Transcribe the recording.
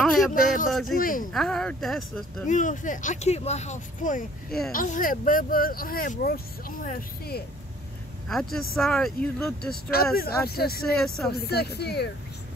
I don't have bed bugs either. I heard that, sister. You know what I'm saying? I keep my house clean. Yeah. I don't have bed bugs. I don't have roaches. I don't have shit. I just saw it. You look distressed. I just said something. For 6 years.